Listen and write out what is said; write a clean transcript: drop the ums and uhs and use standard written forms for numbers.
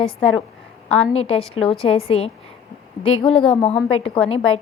చేస్తారు. అన్ని టెస్టులు చేసి దిగులుగా మొహం పెట్టుకొని బయట.